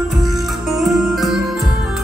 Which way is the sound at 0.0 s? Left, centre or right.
Centre.